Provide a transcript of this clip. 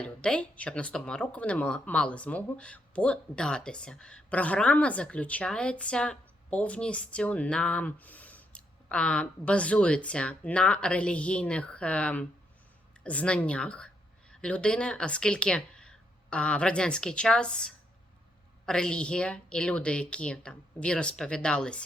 Людей, щоб наступного року вони мали змогу податися. Програма заключається повністю базується на релігійних знаннях людини, оскільки в радянський час релігія і люди, які там віросповідалися.